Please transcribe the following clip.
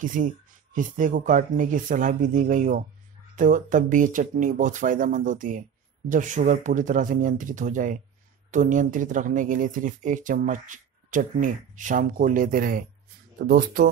किसी हिस्से को काटने की सलाह भी दी गई हो तो तब भी ये चटनी बहुत फ़ायदेमंद होती है। जब शुगर पूरी तरह से नियंत्रित हो जाए तो नियंत्रित रखने के लिए सिर्फ एक चम्मच चटनी शाम को लेते रहे। तो दोस्तों।